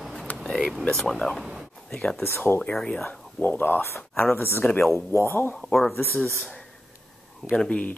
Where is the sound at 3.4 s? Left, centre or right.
Left.